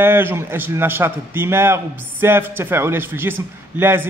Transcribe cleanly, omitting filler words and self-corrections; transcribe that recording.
ومن أجل نشاط الدماغ وبزاف التفاعلات في الجسم لازم.